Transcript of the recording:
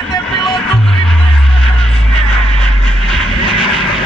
Pilotu.